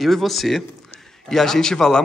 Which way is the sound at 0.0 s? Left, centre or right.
Centre.